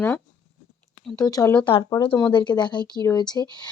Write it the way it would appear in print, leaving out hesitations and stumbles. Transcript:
না। তো চলো তারপরে তোমাদেরকে দেখাই কি রয়েছে।